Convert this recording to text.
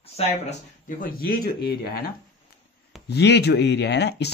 Cyprus. देखो ये जो एरिया है ना, ये जो एरिया है ना, इस।